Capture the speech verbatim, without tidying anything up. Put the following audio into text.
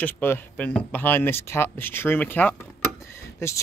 Just been behind this cap, this Truma cap. There's